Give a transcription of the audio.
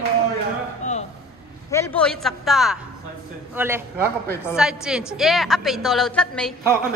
Hellboy chak ta. Ole. Side change. E a peih tawh lo tlat mai.